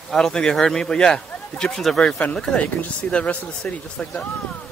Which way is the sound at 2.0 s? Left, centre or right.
Centre.